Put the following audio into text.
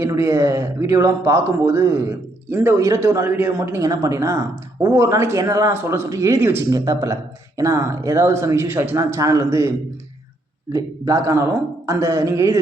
என்னுடைய வீடியோலாம் பார்க்கும்போது இந்த 21 நாள் வீடியோவை மட்டும் நீங்கள் என்ன பண்ணுறீங்கன்னா, ஒவ்வொரு நாளைக்கு என்னெல்லாம் சொல்கிறேன்னு சொல்லிட்டு எழுதி வச்சுக்கோங்க பேப்பரில். ஏன்னா ஏதாவது சம் இஷ்யூஸ் ஆயிடுச்சுன்னா சேனல் வந்து பிளாக் ஆனாலும் அந்த நீங்கள் எழுதி.